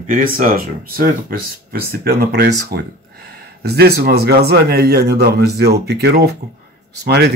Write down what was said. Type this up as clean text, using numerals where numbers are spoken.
Пересаживаем. Все это постепенно происходит. Здесь у нас газания. Я недавно сделал пикировку. Смотрите,